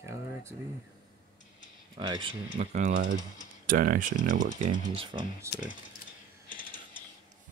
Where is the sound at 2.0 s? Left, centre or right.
Centre.